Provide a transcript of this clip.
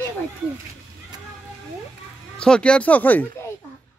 छ, क्याट छ खै।